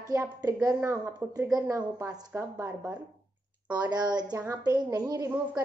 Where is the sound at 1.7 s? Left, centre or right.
Right.